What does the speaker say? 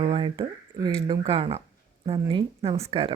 വീണ്ടും കാണാം. നന്ദി, നമസ്കാരം.